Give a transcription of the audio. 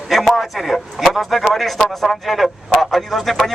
И матери. Мы должны говорить, что на самом деле они должны понимать,